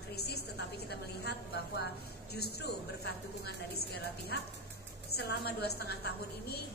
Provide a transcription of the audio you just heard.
Krisis, tetapi kita melihat bahwa justru berkat dukungan dari segala pihak selama 2,5 tahun ini.